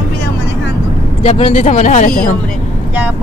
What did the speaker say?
Un video manejando. ¿Ya aprendiste a manejar, Estefan? Sí, hombre. Ya.